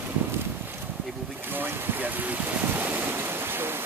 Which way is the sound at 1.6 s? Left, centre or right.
Right.